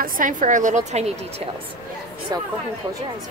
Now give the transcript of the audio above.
It's time for our little tiny details. So go ahead and close your eyes.